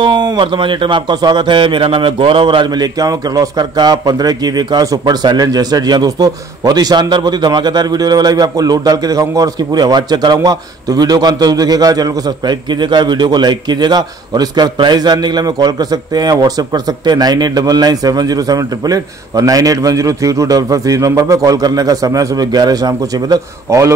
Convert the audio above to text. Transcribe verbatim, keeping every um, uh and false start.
वर्तमान जनरेटर में आपका स्वागत है। मेरा नाम है गौरव और आज मैं लेके आया हूँ किर्लोस्कर का पंद्रह केवी का super silent genset. जी हाँ दोस्तों, बहुत ही शानदार, बहुत ही धमाकेदार वीडियो वाला भी आपको लोड डाल के दिखाऊंगा और उसकी पूरी आवाज़ चेक कराऊंगा। तो वीडियो का अंत जरूर देखिएगा, चैनल को सब्सक्राइब कीजिएगा, वीडियो को लाइक कीजिएगा और इसका प्राइस जानने के लिए हमें कॉल कर सकते हैं या व्हाट्सएप कर सकते हैं nine eight double nine seven zero seven triple eight और nine eight one zero three two double five three number पर कॉल करने का समय सुबह ग्यारह शाम को छः बजे तक। ऑल।